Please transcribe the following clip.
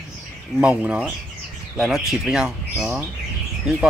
Mồng của nó là nó thịt với nhau. Đó. Những con.